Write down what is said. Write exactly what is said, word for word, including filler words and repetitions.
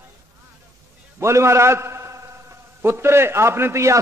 बोले महाराज पुत्र आपने तो ये।